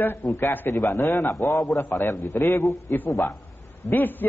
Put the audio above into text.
Com casca de banana, abóbora, farelo de trigo e fubá. Bife.